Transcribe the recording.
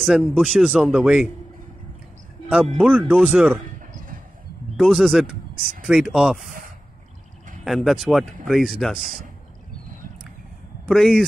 And bushes on the way. A bulldozer dozes it straight off. And that's what praise does. Praise.